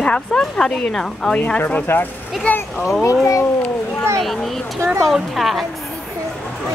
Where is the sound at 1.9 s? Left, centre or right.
Left.